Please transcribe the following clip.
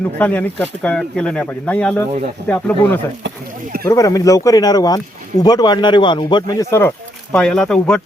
नुकसान यांनी केलं नाही पाहिजे. नाही आलं तर ते आपलं बोनस आहे, बरोबर आहे. म्हणजे लवकर येणारं वाहन, उभट वाढणारे वाहन, उभट म्हणजे सरळ. पहा, याला आता उभट.